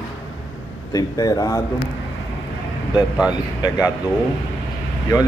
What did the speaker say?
Temperado, detalhe do pegador. E olha.